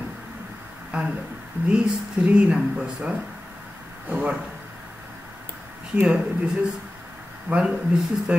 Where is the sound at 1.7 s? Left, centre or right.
Centre.